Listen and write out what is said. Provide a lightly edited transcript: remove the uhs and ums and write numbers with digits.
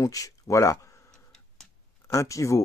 Donc, voilà, un pivot.